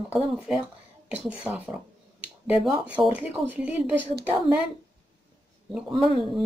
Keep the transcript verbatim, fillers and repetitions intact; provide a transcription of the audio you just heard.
نقدر نفيق باش نسافروا. دابا صورت لكم في الليل باش غدا ما ما.